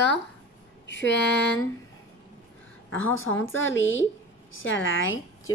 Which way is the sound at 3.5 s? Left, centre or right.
Left.